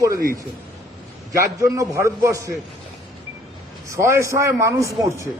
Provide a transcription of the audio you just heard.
করে দিয়েছে, যার জন্য ভারতবর্ষে শয়ে শয়ে মানুষ মরছে।